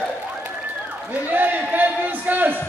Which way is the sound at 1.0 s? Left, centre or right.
Right.